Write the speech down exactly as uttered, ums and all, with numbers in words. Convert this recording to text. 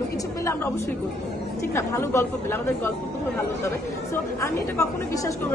কিছু পেলে আমরা অবশ্যই করবো, ঠিক না? ভালো গল্প পেলে, আমাদের গল্প প্রথমে ভালো হতে হবে। সো আমি এটা কখনোই বিশ্বাস করবো।